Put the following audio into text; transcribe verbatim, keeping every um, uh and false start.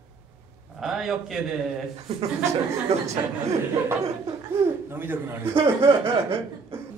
はい、オーケーです。飲みたくなるよ。